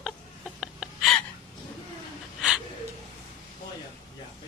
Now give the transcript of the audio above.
พ่ออยากไป